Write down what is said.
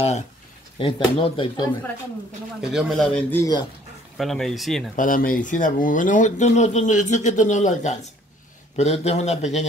Esta nota y tome. Que Dios me la bendiga. Para la medicina. Para la medicina. Bueno, yo sé que esto no lo alcanza. Pero esta es una pequeña.